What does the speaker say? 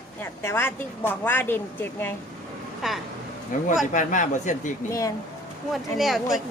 เนี่ยแต่ว่าติ๊กบอกว่าเด่น7ไง ค่ะ แล้วงวดที่ผ่านมาบ่เซียนติ๊กนี่ แมน งวดที่แล้วติ๊ก